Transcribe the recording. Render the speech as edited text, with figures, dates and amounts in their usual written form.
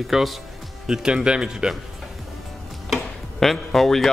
because it can damage them. And all we got.